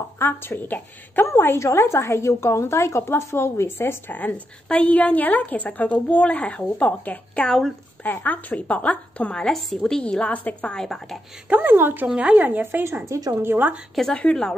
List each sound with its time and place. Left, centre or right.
0.2 s a woman's voice: left
10.8 s a woman's voice: centre
11.4 s speech: right
12.1 s speech: centre
14.1 s a woman's voice: centre